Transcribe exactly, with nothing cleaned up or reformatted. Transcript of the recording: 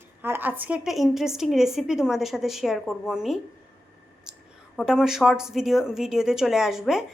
আর আজকে একটা interesting recipe তোমাদের সাথে শেয়ার করব আমি, ওটা আমার শর্টস ভিডিও ভিডিওতে চলে আসবে।